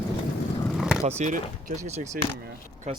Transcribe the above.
Kasiyeri keşke çekseydim ya.